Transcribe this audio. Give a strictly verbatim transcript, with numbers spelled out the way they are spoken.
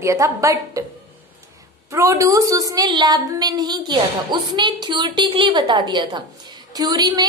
दिया था, but produce उसने लैब में नहीं किया था, उसने थ्योरेटिकली बता दिया था। थ्योरी में।